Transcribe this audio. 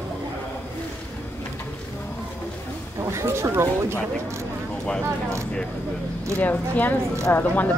I want to roll again. You know, Tiana's the one that.